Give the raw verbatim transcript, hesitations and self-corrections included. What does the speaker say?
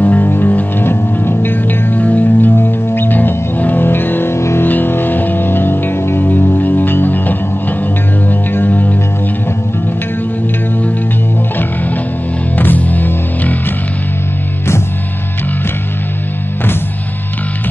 (no speech)